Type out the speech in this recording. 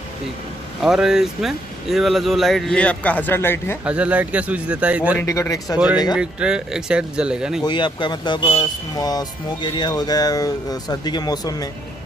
ठीक है। और इसमें ये वाला जो लाइट, ये आपका हज़ार लाइट है, हज़ार लाइट का स्विच देता है। फोर इंडिकेटर एक साथ जलेगा, इंडिकेटर एक साइड जलेगा नहीं। कोई आपका मतलब स्मोक एरिया हो गया सर्दी के मौसम में।